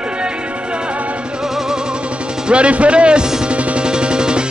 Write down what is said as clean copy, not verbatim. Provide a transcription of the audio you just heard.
Ready for this?